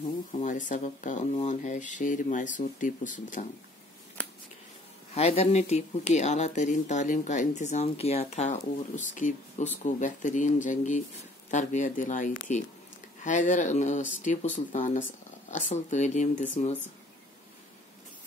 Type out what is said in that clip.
हूँ। हमारे सबक का उन्वान है शेर मैसूर टीपू सुल्तान। हैदर ने टीपू की आला तरीन तालीम का इंतज़ाम किया था और उसको बेहतरीन जंगी तरबियत दिलाई थी। हैदर टीपू सुल्तानस असल तालीम दिज़मज़।